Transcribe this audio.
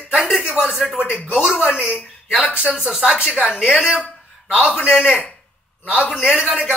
తండ్రికి ఇవ్వాల్సినటువంటి గౌరవాన్ని ఎలక్షన్స్ సాక్షిగా నాకు నేనుగానే.